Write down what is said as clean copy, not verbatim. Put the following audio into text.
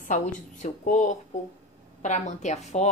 Saúde do seu corpo, para manter a forma.